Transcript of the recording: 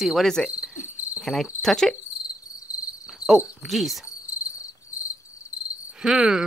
See, what is it? Can I touch it? Oh, geez.